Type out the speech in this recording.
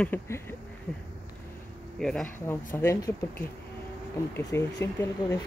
Y ahora vamos adentro porque como que se siente algo de